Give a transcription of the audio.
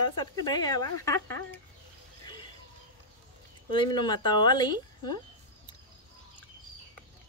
Sat khnaya ba. Li minum mato li.